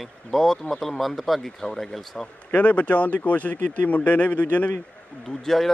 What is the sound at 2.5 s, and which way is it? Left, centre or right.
Speech, left.